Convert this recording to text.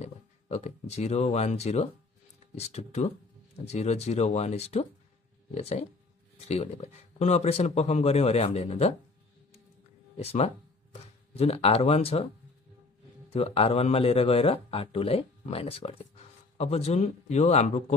भयो। Okay, 0 1 0 is to 2, 0 0 1 is to यो चाहिँ 3 हुने भयो। कुन अपरेसन पर्फर्म गऱ्यौँ अरे हामीले हेर्नु त, यसमा जुन R1 छ त्यो R1मा लिएर गएर R2लाई माइनस गरिदियो। अब जुन यो हाम्रो।